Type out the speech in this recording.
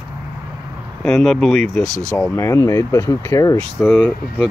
And I believe this is all man-made, but who cares? The